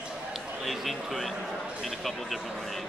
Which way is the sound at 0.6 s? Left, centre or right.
Centre.